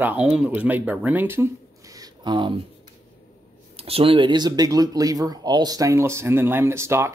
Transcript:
I own that was made by Remington. So anyway, it is a big loop lever, all stainless, and then laminate stock.